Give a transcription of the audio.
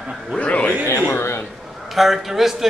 Really? Cameroon. Characteristic.